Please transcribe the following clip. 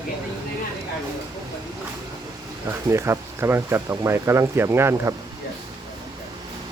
อ่ะนี่ครับกำลังจัดดอกไม้กำลังเตรียมงานครับ